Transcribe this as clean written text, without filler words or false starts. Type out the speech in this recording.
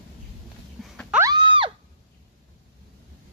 Ah!